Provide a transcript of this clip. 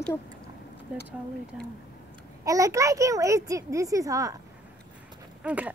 That's all the way down. It looked like this is hot. Okay.